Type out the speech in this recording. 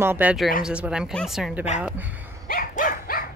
Small bedrooms is what I'm concerned about.